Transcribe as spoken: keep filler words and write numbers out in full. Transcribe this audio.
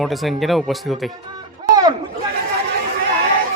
मोठ्या संख्येने उपस्थित होते.